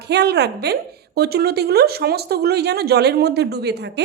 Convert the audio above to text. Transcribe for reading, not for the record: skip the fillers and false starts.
খেয়াল রাখবেন কচুরলতিগুলো সমস্তগুলোই যেন জলের মধ্যে ডুবে থাকে।